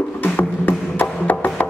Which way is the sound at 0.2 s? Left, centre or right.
Left.